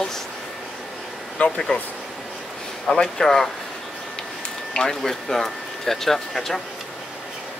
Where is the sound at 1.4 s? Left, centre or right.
Centre.